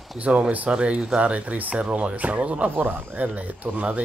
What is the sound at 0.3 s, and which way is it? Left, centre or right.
Speech, right.